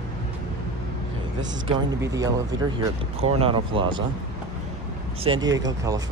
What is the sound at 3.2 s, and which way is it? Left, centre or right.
Speech, centre.